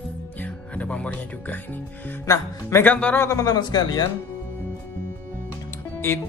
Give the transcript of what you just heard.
Ya, ada pamornya juga ini. Nah, Megantoro teman-teman sekalian,